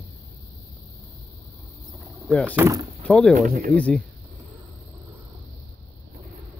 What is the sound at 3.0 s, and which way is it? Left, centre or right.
Speech, centre.